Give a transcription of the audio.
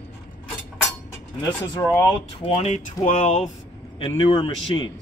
And this is all 2012 and newer machines.